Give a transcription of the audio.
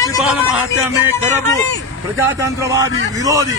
මෛත්‍රීපාල මහත්තයා මේ කරපු ප්‍රජාතන්ත්‍රවාදී විරෝධී.